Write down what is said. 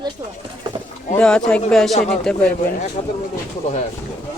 দেওয়া থাকবে, এসে নিতে পারবেন।